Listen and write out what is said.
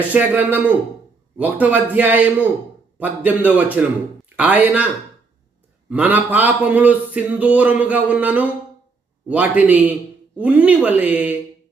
యెషయా గ్రంథము 1వ అధ్యాయము 18వ వచనము. ఆయన మన పాపములు సింధూరముగా ఉన్నను వాటిని ఉన్ని వలె.